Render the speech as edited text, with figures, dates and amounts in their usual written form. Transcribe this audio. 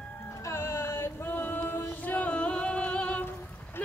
Ad hojo.